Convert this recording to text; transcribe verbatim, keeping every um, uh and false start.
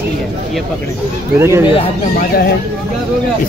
ये पकड़े, ये देखिए मेरे हाथ में माजा है।